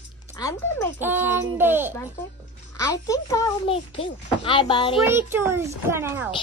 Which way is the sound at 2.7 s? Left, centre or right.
Centre.